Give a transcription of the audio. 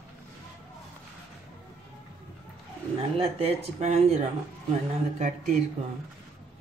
நல்லா தேய்ச்சி பிணைஞ்சிடணும், இல்லைன்னா அந்த கட்டி இருக்கும்.